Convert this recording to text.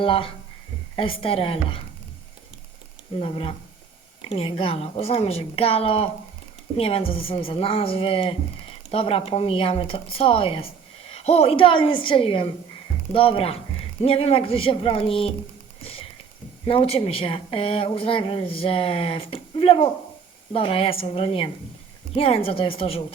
Esterella. Dobra. Nie, Galo. Uznajmy, że Galo. Nie wiem, co to są za nazwy. Dobra, pomijamy to. Co jest? O, idealnie strzeliłem. Dobra. Nie wiem, jak tu się broni. Nauczymy się. Uznajmy, że w lewo. Dobra, jest, obroniłem. Nie wiem, co to jest to żółte.